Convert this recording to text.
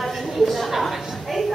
展現啦嚇。